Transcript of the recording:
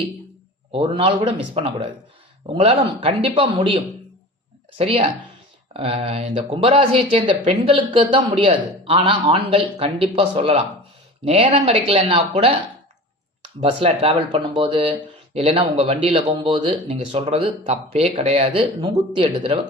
ஒரு நாள் கூட மிஸ் பண்ணக்கூடாது. உங்களால் கண்டிப்பாக முடியும். சரியா? இந்த கும்பராசியை சேர்ந்த பெண்களுக்கு தான் முடியாது. ஆனால் ஆண்கள் கண்டிப்பாக சொல்லலாம். நேரம் கிடைக்கலன்னா கூட பஸ்ஸில் ட்ராவல் பண்ணும்போது இல்லைன்னா உங்கள் வண்டியில் போகும்போது நீங்கள் சொல்கிறது தப்பே கிடையாது. 108 தடவை.